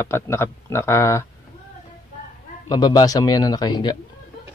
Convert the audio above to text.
Dapat mababasa mo yan na nakahiga.